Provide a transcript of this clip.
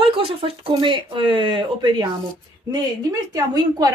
Poi come operiamo? Ne li mettiamo in